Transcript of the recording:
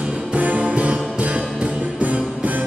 (no speech)